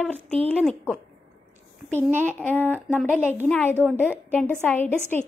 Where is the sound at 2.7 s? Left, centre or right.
Centre.